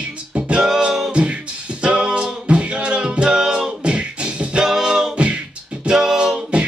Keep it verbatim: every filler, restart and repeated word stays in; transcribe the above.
don't, don't, don't, don't, don't, don't.